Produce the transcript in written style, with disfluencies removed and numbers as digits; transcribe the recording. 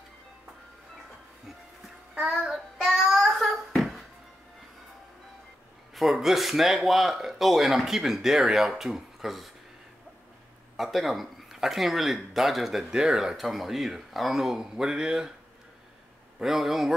For a good snack wise, oh, and I'm keeping dairy out too, because I think I can't really digest that dairy like talking about either. I don't know what it is, but it don't work.